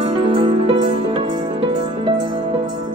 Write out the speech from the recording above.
(no speech)